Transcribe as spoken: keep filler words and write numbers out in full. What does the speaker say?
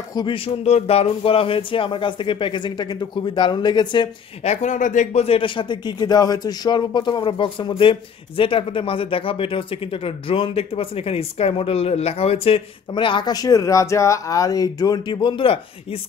খুবই সুন্দর দারুণ করা হয়েছে। আমার কাছ থেকে প্যাকেজিংটা কিন্তু খুবই দারুণ লেগেছে। এখন আমরা দেখব যে এটার সাথে কি কি দেওয়া হয়েছে। সর্বপ্রথম আমরা বক্সের মধ্যে যেটা আপনাদের মাঝে দেখাবো এটা হচ্ছে কিন্তু একটা ড্রোন দেখতে পাচ্ছেন, এখানে স্কাই মডেল লেখা হয়েছে, তার মানে আকাশের রাজা। আর এই ড্রোনটি বন্ধুরা